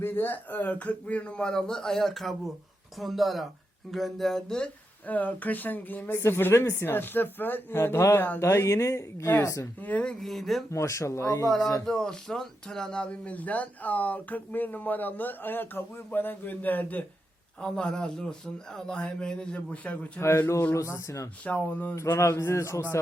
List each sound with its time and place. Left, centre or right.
0.0 s speech: left; by 4.7 s centre
5.0 s speech: left
6.1 s speech: left
9.8 s speech: centre
10.2 s speech: centre
10.7 s speech: left
11.9 s speech: centre; by 17.1 s left
17.6 s speech: centre
20.1 s speech: left
20.7 s speech: left
21.4 s speech: left
21.9 s speech: left